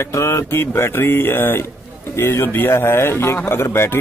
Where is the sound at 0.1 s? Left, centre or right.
Left.